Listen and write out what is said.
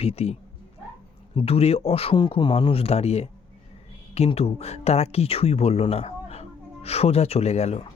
ভীতি। দূরে অসংখ্য মানুষ দাঁড়িয়ে, কিন্তু তারা কিছুই বলল না, সোজা চলে গেল।